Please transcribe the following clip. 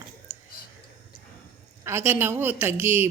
ಆಗ ನಾವು ತಗ್ಗಿ.